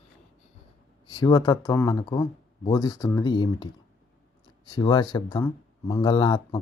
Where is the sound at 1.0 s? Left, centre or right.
Centre.